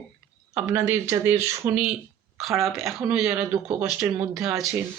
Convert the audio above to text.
আপনাদের যাদের শনি খারাপ, এখনও যারা দুঃখ কষ্টের মধ্যে আছেন।